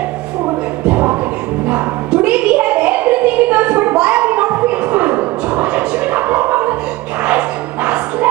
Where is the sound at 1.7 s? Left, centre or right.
Centre.